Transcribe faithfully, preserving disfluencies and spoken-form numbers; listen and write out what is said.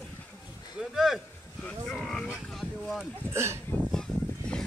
Twende.